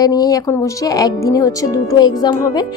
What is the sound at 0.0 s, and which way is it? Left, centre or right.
Speech, centre.